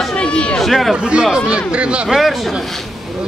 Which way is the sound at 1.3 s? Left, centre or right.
Right.